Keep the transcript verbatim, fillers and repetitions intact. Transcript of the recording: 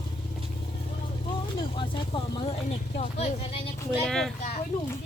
โอ้หนึ่งเอาใช้ของมาเฮ้ยไอ้เน็กจอก เฮ้ยคะแนนยัง มือหน้า โอ้ยหนุ่ม.